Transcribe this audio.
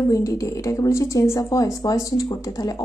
Windy day. এটাকে বলেছে change the voice, voice change করতে। তাহলে।